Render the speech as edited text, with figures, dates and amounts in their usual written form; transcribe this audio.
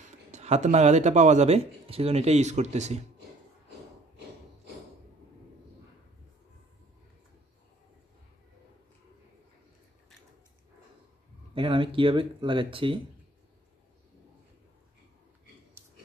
হাতে নাগাদ এটা পাওয়া যাবে, সেজন্য এটা ইউজ করতেছি। এখানে আমি কীভাবে লাগাচ্ছি।